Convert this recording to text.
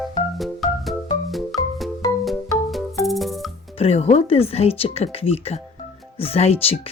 Пригоди зайчика Квіка. Зайчик.